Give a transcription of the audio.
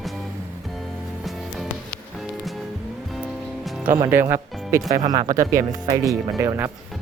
ก็เหมือนเดิมครับ ปิดไฟผ่าหมากก็จะเปลี่ยนเป็นไฟหรี่เหมือนเดิมนะครับ